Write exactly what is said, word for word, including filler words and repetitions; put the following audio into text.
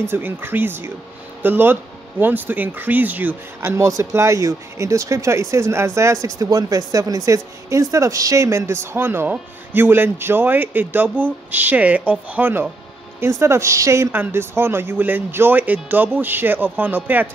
To increase you. The Lord wants to increase you and multiply you. In the scripture, it says in Isaiah sixty-one verse seven, it says, instead of shame and dishonor, you will enjoy a double share of honor. Instead of shame and dishonor, you will enjoy a double share of honor. Pay attention.